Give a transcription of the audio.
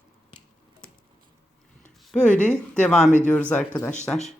Böyle devam ediyoruz arkadaşlar.